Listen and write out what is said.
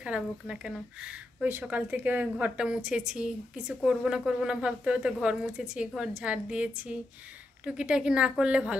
খারাপ হোক না কেন। ওই সকাল থেকে ঘরটা মুছেছি, কিছু করবো না করবো না ভাবতে ভাবতে ঘর মুছেছি, ঘর ঝাড় দিয়েছি। টুকিটাকি না করলে ভালো।